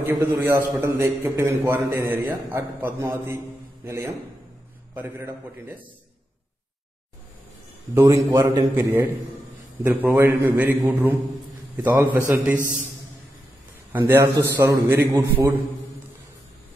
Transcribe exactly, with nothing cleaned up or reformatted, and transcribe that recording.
Kept to the Ruia Hospital, they kept him in quarantine area at Padmavati Nilayam for a period of fourteen days. During quarantine period, they provided me very good room with all facilities, and they also served very good food.